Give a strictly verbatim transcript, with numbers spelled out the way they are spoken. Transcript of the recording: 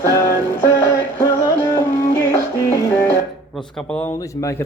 Sen tek kalanım geçti yine. Burası kapalı alan olduğu için belki.